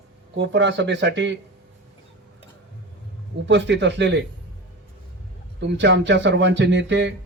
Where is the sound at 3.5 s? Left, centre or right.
Right.